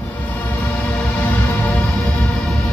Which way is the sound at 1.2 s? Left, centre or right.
Centre.